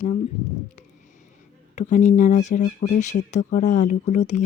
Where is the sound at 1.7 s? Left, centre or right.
Left.